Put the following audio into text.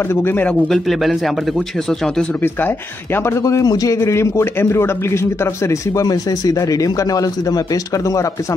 देखोगे मेरा Google play balance यहाँ पर देखो 634 रुपीज का है। यहाँ पर देखोगे मुझे एक redeem code M reward application की तरफ से रिसीव हुआ, मैं इसे सीधा रिडीम करने वाला हूँ, सीधा मैं पेस्ट कर दूंगा और आपके सामने।